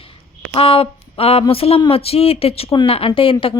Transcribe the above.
ఆ ముసలమ్మ వచ్చి తెచ్చుకున్న, అంటే ఇంతకు.